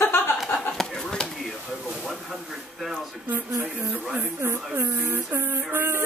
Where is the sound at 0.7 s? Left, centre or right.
Centre.